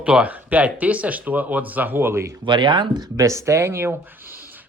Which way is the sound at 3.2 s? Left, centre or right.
Right.